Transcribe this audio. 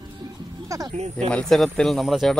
ഈ മത്സരത്തിൽ നമ്മുടെ ചേട്ടൻ.